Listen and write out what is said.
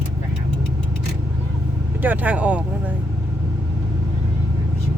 ไปหาหมู ไปจอดทางออกนั่นเลย